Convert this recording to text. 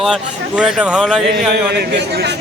আমার খুব একটা ভালো লাগেনি। আমি অনেক।